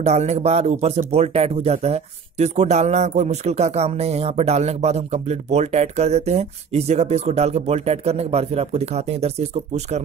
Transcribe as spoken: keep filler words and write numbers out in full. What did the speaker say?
डालने के बाद ऊपर से बोल्ट टाइट हो जाता है, तो इसको डालना कोई मुश्किल का काम नहीं है। यहाँ पे डालने के बाद हम complete bolt tight कर देते हैं। इस जगह पे इसको डाल के बोल्ट टाइट करने के बाद फिर आपको दिखाते हैं इधर से इसको पुश करना।